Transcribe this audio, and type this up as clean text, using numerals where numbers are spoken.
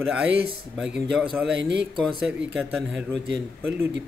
Ais, bagi menjawab soalan ini, konsep ikatan hidrogen perlu.